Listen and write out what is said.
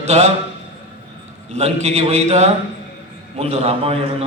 ಲಂಕೆಗೆ ಒಯ್ದ, ಮುಂದೆ ರಾಮಾಯಣನ.